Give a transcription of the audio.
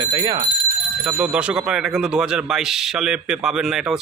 তাই না? এটা তো দর্শক আপনারা এটা কিন্তু 2022 সালে পাবেন না, এটা হচ্ছে।